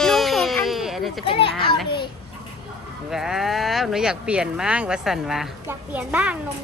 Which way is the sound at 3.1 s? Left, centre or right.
Centre.